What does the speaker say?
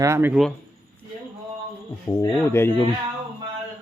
ฮะแม่ครัว โอ้โหเดี๋ยวยัง